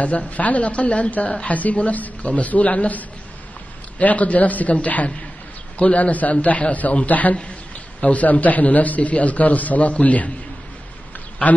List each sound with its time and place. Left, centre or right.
0.0 s a woman's voice: left